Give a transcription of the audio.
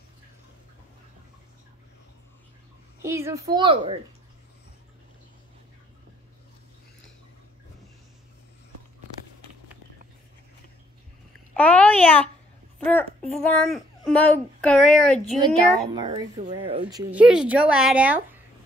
He's a forward. Oh, yeah. Vladimir Guerrero Jr. Vladimir Guerrero Jr. Here's Jo Adell.